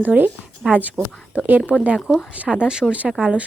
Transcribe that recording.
ধরে ভাজবো। তো এরপর দেখো সাদা সরষা কালো।